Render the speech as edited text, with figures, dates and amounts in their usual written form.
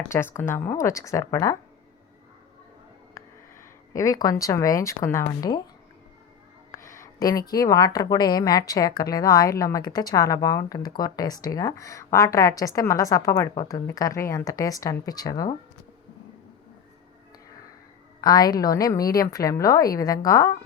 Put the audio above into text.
Add చేసుకుందాము రుచికి సరిపడా. ఇవి కొంచెం వేయించుకుందామండి. దీనికి వాటర్ కూడా ఏం యాడ్ చేయక్కర్లేదు. ఆయిల్లో మగ్గితే చాలా బాగుంటుంది కూర టేస్టీగా. వాటర్ యాడ్ చేస్తే మళ్ళీ సప్పబడిపోతుంది కర్రీ, అంత టేస్ట్ అనిపించదు. ఆయిల్లోనే మీడియం ఫ్లేమ్లో ఈ విధంగా.